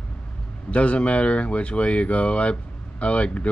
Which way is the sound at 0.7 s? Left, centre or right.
Left.